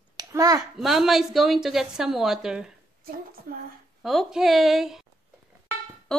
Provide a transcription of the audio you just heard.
Ma. Mama is going to get some water. Thanks, Ma. Okay.